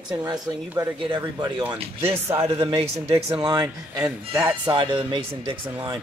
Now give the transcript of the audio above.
Wrestling, you better get everybody on this side of the Mason-Dixon line and that side of the Mason-Dixon line.